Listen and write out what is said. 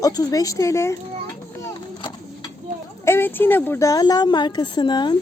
35 TL. Evet, yine burada Lav markasının.